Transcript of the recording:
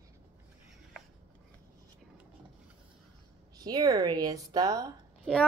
Here is the. Here.